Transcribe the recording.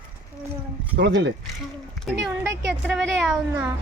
തുളസില്ലേ? ഇതിന്റെ ഉണ്ടയ്ക്ക് എത്ര വിലയാവുന്ന?